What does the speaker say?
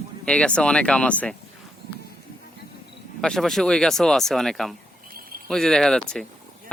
এই গাছে অনেক আম আছে, পাশাপাশি ওই গাছেও আছে অনেক আম, ওই যে দেখা যাচ্ছে।